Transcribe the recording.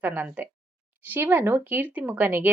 ಶಿವನು ಕೀರ್ತಿಮುಖನಿಗೆ.